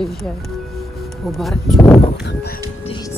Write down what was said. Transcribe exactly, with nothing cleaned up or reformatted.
Приїжджають. По бордюру, напевно. Дивіться.